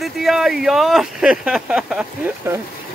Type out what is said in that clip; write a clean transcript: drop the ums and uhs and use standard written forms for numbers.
دتی آ یار۔